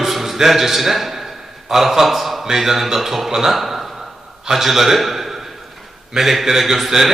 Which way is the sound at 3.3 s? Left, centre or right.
Centre.